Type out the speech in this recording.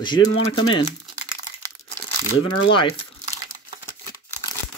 But she didn't want to come in. Living her life.